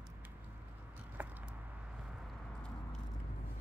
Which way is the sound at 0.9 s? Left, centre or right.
Centre.